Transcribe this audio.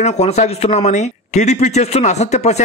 కొనసాగిస్తున్నామని TDP చేస్తున్న అసత్య ప్రచారం.